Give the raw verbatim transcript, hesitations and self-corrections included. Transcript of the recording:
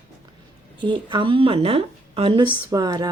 ಈ ಅಮ್ಮನ ಅನುಸ್ವಾರ.